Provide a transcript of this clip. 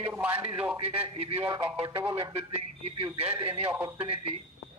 Your mind is okay, if you are comfortable everything, if you get any opportunity.